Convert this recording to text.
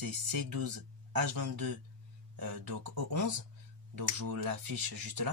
C'est C12H22 donc O11. Donc je vous l'affiche juste là.